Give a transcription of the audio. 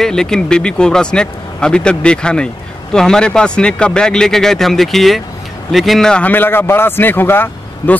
लेकिन baby cobra snake अभी तक देखा नहीं। तो हमारे पास स्नेक का बैग लेके गए थे हम, देखिए, लेकिन हमें लगा बड़ा स्नेक होगा।